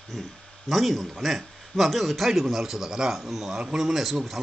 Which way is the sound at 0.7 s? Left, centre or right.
Centre.